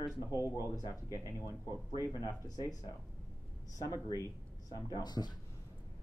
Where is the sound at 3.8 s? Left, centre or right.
Left.